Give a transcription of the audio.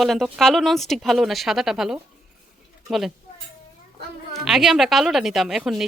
বলেন তো, কালো ননস্টিক ভালো না সাদাটা ভালো বলেন? আগে আমরা কালোটা নিতাম, এখন নেই।